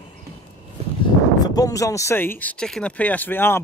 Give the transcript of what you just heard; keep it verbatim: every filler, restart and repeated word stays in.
For bums on seats, ticking the P S V R.